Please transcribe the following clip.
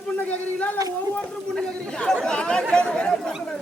பொண்ணு கேக்குறீங்களா இல்ல ஒவ்வொருத்தரும் பொண்ணு கேக்குறீங்களா?